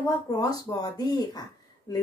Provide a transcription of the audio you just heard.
ว่า gross body ค่ะ